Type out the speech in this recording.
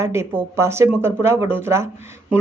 Depot પાસે મકરપુરા, વડોદરા.